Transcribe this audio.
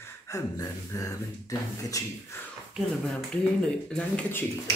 Danke.